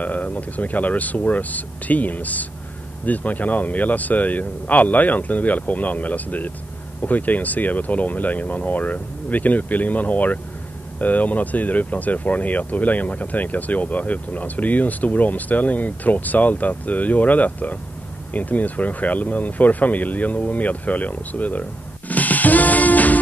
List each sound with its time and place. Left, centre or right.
0.0 s speech: left
22.1 s music: left